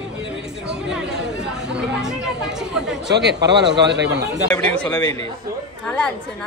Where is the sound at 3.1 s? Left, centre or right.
Right.